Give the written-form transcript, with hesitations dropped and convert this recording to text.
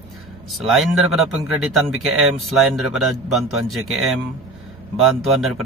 Selain daripada pengkreditan BKM, selain daripada bantuan JKM, bantuan daripada